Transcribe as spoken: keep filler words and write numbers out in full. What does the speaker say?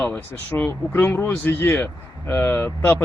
Що у Кривому Розі є е, та.